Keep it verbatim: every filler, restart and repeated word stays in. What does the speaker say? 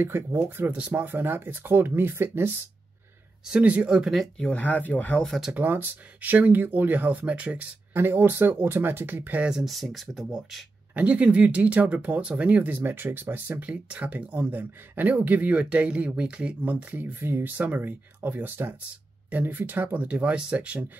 Quick walkthrough of the smartphone app. It's called Mi Fitness. As soon as you open it, you'll have your health at a glance, showing you all your health metrics, and it also automatically pairs and syncs with the watch. And you can view detailed reports of any of these metrics by simply tapping on them, and it will give you a daily, weekly, monthly view summary of your stats. And if you tap on the device section,